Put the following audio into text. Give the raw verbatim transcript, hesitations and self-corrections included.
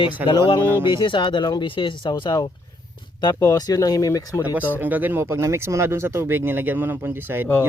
Dalawang Haluan mo ng ano. Beses ha, dalawang beses sawsaw. Tapos yun ang himimix mo dito. Tapos ang gagawin mo, pag na-mix mo na dun sa tubig, nilagyan mo ng fungicide, Oo.